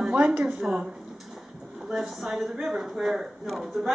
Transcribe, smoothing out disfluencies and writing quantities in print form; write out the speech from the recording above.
Wonderful. The left side of the river where, no, the right.